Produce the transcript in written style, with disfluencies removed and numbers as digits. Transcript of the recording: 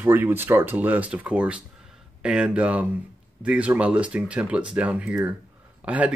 Where you would start to list, of course. And these are my listing templates down here. I had to